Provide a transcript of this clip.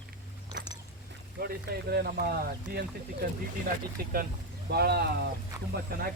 ನೋಡಿ ಸ್ನೇಹಿತರೆ, ನಮ್ಮ GNC chicken, GT ನಾಟಿ ಚಿಕನ್ ಭಾಳ ತುಂಬ ಚೆನ್ನಾಗಿ.